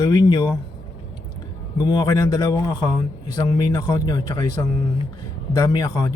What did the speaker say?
Gawin nyo, gumawa kayo ng dalawang account, isang main account nyo, tsaka isang dummy account.